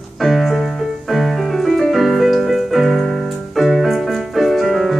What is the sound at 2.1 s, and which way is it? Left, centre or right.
Piano, centre.